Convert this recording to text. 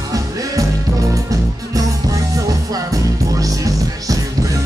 Let go. No matter how far we go, she says she will.